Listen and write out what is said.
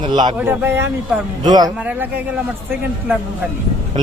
লাগবে। ওটা ভাই আমি পারবো, আমার এলাকায় গেলে আমার সেকেন্ড লাগবে খালি।